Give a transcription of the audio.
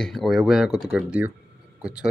होया बुया को तो कर दियो कुछ।